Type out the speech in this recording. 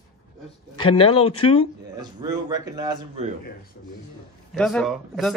Canelo too? Yeah, that's real recognizing real. Doesn't.